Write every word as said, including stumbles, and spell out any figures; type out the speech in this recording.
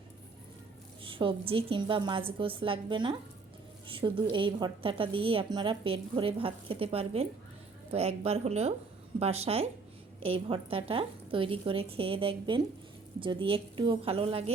সবজি কিংবা মাছ গোস লাগবে না, শুধু এই ভর্তাটা দিয়ে আপনারা পেট ভরে ভাত খেতে পারবেন। তো একবার হলেও বাসায় এই ভর্তাটা তৈরি করে খেয়ে দেখবেন, যদি একটুও ভালো লাগে।